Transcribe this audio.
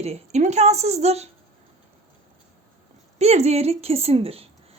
İmkansızdır. Bir diğeri kesindir.